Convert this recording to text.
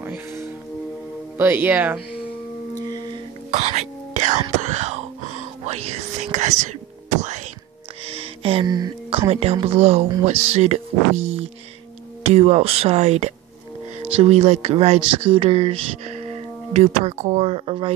Life. But yeah. Comment down below what you think I should play. And comment down below what should we do outside. So we like ride scooters, do parkour, or ride.